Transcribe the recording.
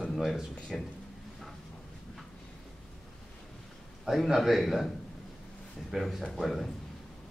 No era suficiente. Hay una regla, espero que se acuerden.